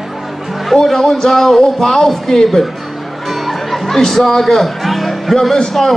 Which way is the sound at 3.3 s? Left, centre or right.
Centre.